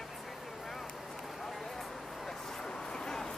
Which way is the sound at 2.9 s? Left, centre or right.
Left.